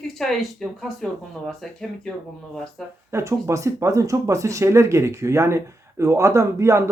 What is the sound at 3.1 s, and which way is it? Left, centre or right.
Speech, right.